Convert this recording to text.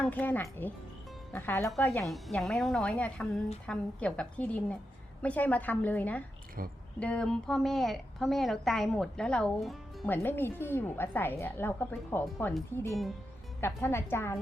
แค่ไหน นะคะ แล้วก็อย่างแม่น้องน้อยเนี่ยทำเกี่ยวกับที่ดินเนี่ยไม่ใช่มาทำเลยนะ ครับ เดิมพ่อแม่เราตายหมดแล้วเราเหมือนไม่มีที่อยู่อาศัยอะเราก็ไปขอผ่อนที่ดินกับท่านอาจารย์